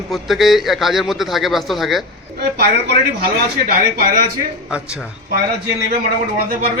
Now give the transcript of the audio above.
প্রত্যেকেই কাজের মধ্যে থাকে, ব্যস্ত থাকে। পায়রার কোয়ালিটি ভালো আছে, ডাইরেক্ট পায়রা আছে। আচ্ছা। পায়রা যে নেবে মোটামুটি ওড়াতে পারবে।